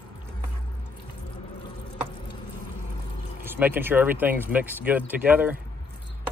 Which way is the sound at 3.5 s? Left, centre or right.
Centre.